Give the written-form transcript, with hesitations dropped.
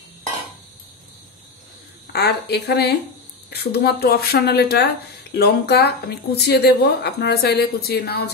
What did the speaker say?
আর এখানে শুধুমাত্র অপশনাল এটা লঙ্কা আমি কুচিয়ে দেব, আপনারা চাইলে কুচিয়ে নাও।